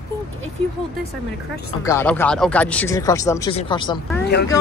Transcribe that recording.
I think if you hold this, I'm going to crush them. Oh God, oh God, oh God, she's going to crush them. She's going to crush them. I'm